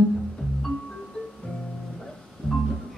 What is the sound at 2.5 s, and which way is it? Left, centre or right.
Music, centre.